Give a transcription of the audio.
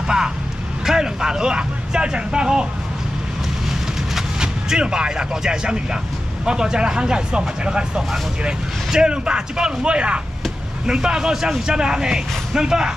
百，开200就好啊，这食200块，这200的啦，大只的香鱼啦，我大只来烘较会爽啊，食了较会爽啊，讲真个，这200，一包两尾啦，200块香鱼啥物烘的？200。